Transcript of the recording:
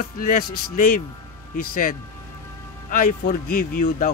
Worthless slave, he said, I forgive you the